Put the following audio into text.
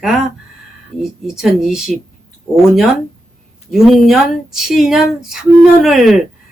2025년, 6년, 7년, 3년을.